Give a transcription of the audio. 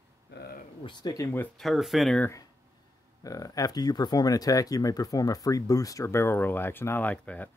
We're sticking with Turr Phennir. After you perform an attack, you may perform a free boost or barrel roll action. I like that.